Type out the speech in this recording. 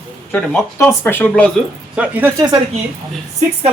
చూడండి, మొత్తం special blouse. So ఇది వచ్చేసరికి 6.